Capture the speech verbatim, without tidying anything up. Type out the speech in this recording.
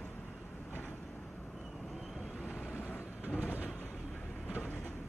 (no speech)